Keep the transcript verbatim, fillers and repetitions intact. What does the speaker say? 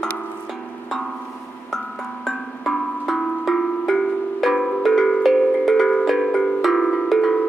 (no speech)